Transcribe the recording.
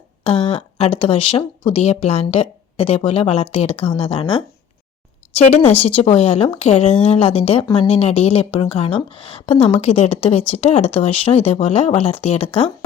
അടുത്ത വർഷം പുതിയ പ്ലാന്റ് ഇതേപോലെ വളർത്തിയെടുക്കാവുന്നതാണ്. ചെടി നശിച്ചു പോയാലും കിഴങ്ങുകൾ അതിന്റെ മണ്ണിനടിയിൽ എപ്പോഴും കാണും. അപ്പം നമുക്കിതെടുത്ത് വെച്ചിട്ട് അടുത്ത വർഷം ഇതേപോലെ വളർത്തിയെടുക്കാം.